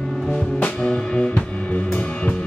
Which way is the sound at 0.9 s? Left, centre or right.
Left.